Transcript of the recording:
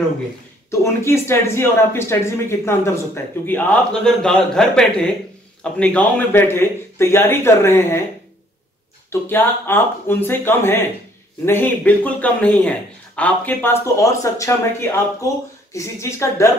रहोगे। तो उनकी स्ट्रेटजी और आपकी स्ट्रेटजी में कितना अंतर हो सकता है, क्योंकि आप अगर घर बैठे अपने गांव में बैठे तैयारी कर रहे हैं तो क्या आप उनसे कम हैं? नहीं, बिल्कुल कम नहीं है। आपके पास तो और सक्षम है कि आपको किसी चीज का डर।